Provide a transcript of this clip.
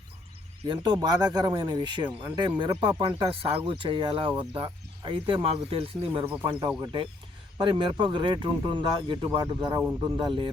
ఎంతో బాధాకరమైన విషయం. అంటే మిరప పంట సాగు చేయాలా వద్దా? అయితే మాకు తెలిసింది మిరప పంట ఒకటే. మరి మిరపకు రేటు ఉంటుందా, గిట్టుబాటు ధర ఉంటుందా లేదా?